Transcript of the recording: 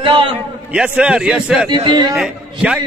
Yes sir, yes sir. क्या?